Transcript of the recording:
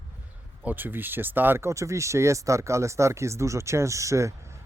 Oczywiście Stark, oczywiście jest Stark, ale Stark jest dużo cięższy.